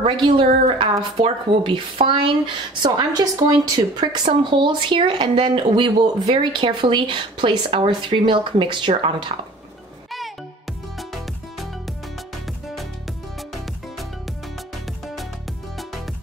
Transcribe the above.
Regular fork will be fine. So I'm just going to prick some holes here, and then we will very carefully place our 3 milk mixture on top.